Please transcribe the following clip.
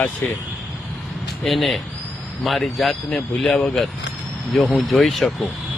છે એને મારી જાતને ભૂલ્યા વગર જો હું જોઈ શકું.